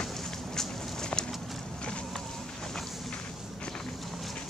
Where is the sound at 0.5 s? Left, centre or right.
Centre.